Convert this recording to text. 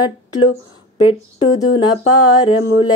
పెట్టుదున పారముల.